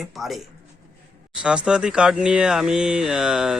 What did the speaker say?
পারে। স্বাস্থ্যসাথী কার্ড নিয়ে আমি।